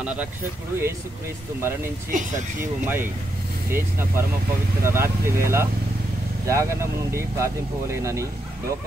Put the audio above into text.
మన రక్షకుడు యేసుక్రీస్తు మరణించి సజీవమై లేచిన పరమ పవిత్ర రాత్రి వేళ జాగరణం నుండి ప్రార్థింపవలేనని లోక.